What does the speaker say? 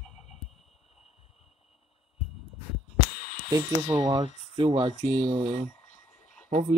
Thank you for watching. Hopefully.